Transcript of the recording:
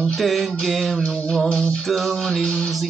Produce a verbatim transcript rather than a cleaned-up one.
Take you won't.